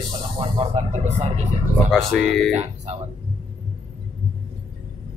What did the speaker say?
Penemuan korban terbesar di situ. Lokasi. Pesawat.